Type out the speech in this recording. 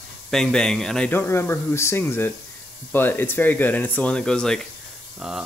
Bang Bang, and I don't remember who sings it, but it's very good, and it's the one that goes like,